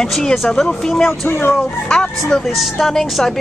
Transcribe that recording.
And she is a little female 2-year-old, absolutely stunning Siberian.